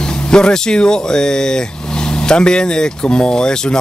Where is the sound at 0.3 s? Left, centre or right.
Centre.